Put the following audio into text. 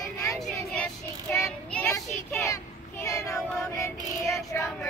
An engine? Yes, she can. Yes, she can. Can a woman be a drummer?